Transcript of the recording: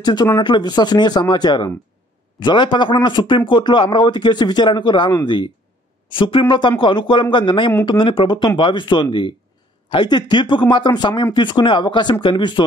చర్చించనున్నట్లు విశ్వసనీయ సమాచారం. జూలై 11న సుప్రీంకోర్టులో అమరావతి కేసు విచారణకు రానుంది. సుప్రీంలో తమకు అనుకూలంగా నిర్ణయం ఉంటుందని ప్రభుత్వం భావిస్తోంది. అయితే తీర్పుకు మాత్రం సమయం తీసుకునే అవకాశం కనిపిస్తోంది.